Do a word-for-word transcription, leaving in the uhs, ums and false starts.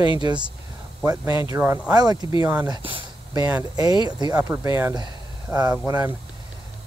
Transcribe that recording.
Changes what band you're on. I like to be on band A, the upper band, uh, when I'm